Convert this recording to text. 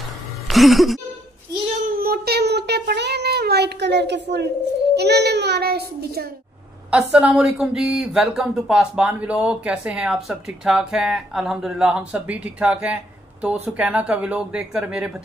ये जो मोटे मोटे पड़े हैं ना वाइट कलर के फूल, इन्होंने मारा इस बेचारे। अस्सलाम वालेकुम जी, welcome to Pasban vlog. कैसे हैं आप सब? ठीक ठाक हैं? अल्हम्दुलिल्लाह हम सब भी ठीक ठाक हैं। तो सुकैना का व्लॉग देखकर मेरे।